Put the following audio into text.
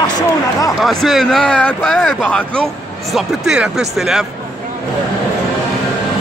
Ħażin, baħatlu. Stop it-tilef biss tilef.